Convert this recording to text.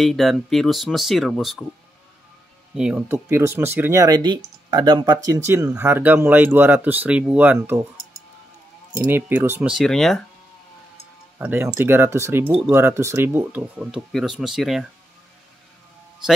Dan pirus Mesir bosku. Nih untuk pirus Mesirnya ready, ada 4 cincin, harga mulai 200 ribuan tuh. Ini pirus Mesirnya. Ada yang 300 ribu, 200 ribu tuh untuk pirus Mesirnya. Saya